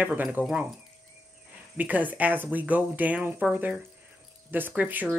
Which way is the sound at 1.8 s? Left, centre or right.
Right.